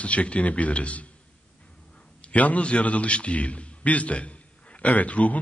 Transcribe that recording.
Çektiğini biliriz. Yalnız yaratılış değil, biz de. Evet, ruhun.